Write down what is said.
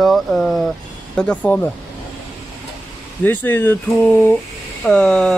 Former. This is to.